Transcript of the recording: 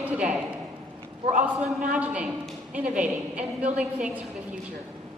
Today, we're also imagining, innovating, and building things for the future.